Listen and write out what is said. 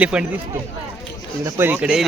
Elephant दिसतो तिकडे पलीकडे.